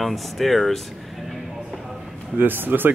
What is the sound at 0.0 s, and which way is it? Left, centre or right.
Speech, centre.